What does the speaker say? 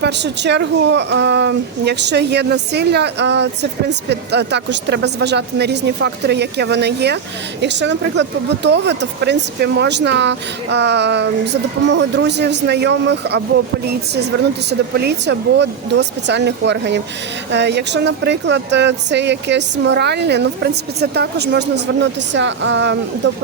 В першу чергу, якщо є насилля, це в принципі також треба зважати на різні фактори, яке воно є. Якщо, наприклад, побутове, то в принципі можна за допомогою друзів, знайомих або поліції звернутися до поліції або до спеціальних органів. Якщо, наприклад, це якесь моральне, ну в принципі це також можна звернутися до